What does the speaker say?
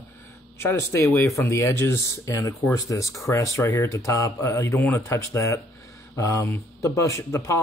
Try to stay away from the edges, and of course this crest right here at the top. You don't want to touch that. The